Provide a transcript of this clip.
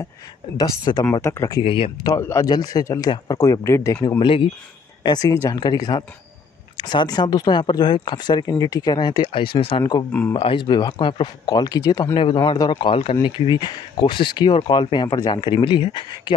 10 सितंबर तक रखी गई है। तो जल्द से जल्द यहाँ पर कोई अपडेट देखने को मिलेगी ऐसी ही जानकारी के साथ। साथ ही साथ दोस्तों यहाँ पर जो है काफ़ी सारे कैंडिडेट कह रहे थे आयुष मिशन को, आयुष विभाग को यहाँ पर कॉल कीजिए, तो हमने हमारे द्वारा कॉल करने की भी कोशिश की और कॉल पे यहाँ पर जानकारी मिली है कि।